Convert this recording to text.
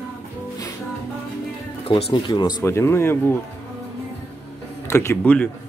Колосники у нас водяные будут, как и были.